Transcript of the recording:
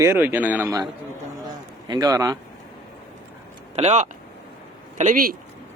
பேர் வைக்கணுங்க நம்ம. எங்கே வரான் தலைவா? தலைவி.